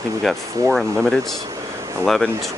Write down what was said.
I think we got 4 unlimiteds, 11,